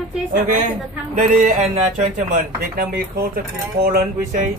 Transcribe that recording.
Okay, ladies and gentlemen, Vietnamese culture in Poland, we say.